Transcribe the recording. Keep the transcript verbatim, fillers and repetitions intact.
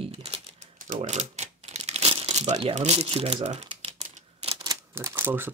Or whatever. But yeah, let me get you guys a, a close-up.